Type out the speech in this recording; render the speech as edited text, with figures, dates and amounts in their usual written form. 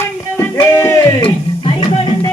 கொண்டு வந்தேன். மறிக்கொழுந்து.